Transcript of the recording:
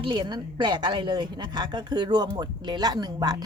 เหรียญนั้นแปลกอะไรเลยนะคะ ก็คือรวมหมดเหรียญละ 1 บาท